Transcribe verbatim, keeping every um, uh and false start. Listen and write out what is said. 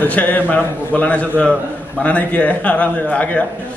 अच्छा है, मैडम बुलाने से तो मना नहीं किया है, आराम से आ गया।